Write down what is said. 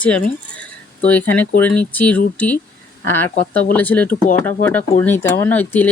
আমি তো এখানে করে নিচ্ছি রুটি। আর কর্তা বলেছিল একটু পরোটা ফরোটা করে নিতে, আমার না ওই তেলের।